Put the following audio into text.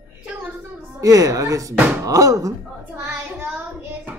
제가 먼저 써줬어요. 예, 알겠습니다. My dog is